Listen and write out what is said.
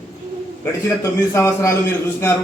గడిచిన 9 సంవత్సరాలు మీరు చూసినారు.